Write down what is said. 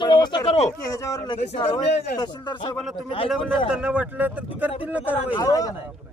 व्यवस्था करो. की ह्याच्यावर लगेच कारवाई तहसीलदार साहेबांना तुम्ही दिलं म्हणजे त्यांना वाटलं तर ते करतील ना कारवाई.